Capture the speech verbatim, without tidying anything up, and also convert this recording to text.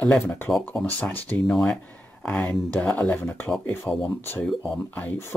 eleven o'clock on a Saturday night and uh, eleven o'clock if I want to on a Friday.